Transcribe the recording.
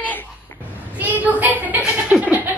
Si Duwe.